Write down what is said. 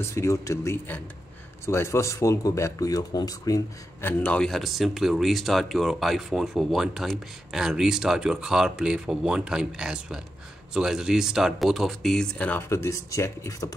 This video till the end. So guys, first of all, go back to your home screen, and now you have to simply restart your iPhone for one time and restart your CarPlay for one time as well. So guys, restart both of these, and after this check if the